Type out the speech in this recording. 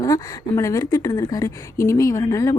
தான் நம்மளை வெறுத்துட்டு இருந்திருக்காரு. இனிமேல் இவரை நல்ல.